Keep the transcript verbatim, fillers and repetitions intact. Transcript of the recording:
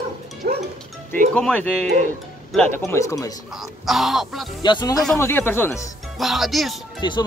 ¿Cómo es de plata? ¿Cómo es? ¿Cómo es? Ah, plata. Ya, nosotros somos diez personas. Ah, diez. Sí, somos.